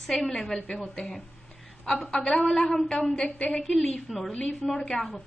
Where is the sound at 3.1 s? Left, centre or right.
Left.